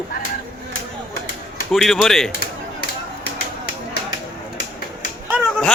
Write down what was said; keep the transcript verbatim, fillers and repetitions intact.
কুড়ির উপরে।